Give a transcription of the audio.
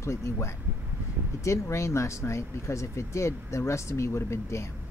Completely wet. It didn't rain last night because if it did, the rest of me would have been damp.